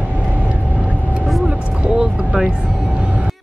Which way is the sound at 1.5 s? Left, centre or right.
Right.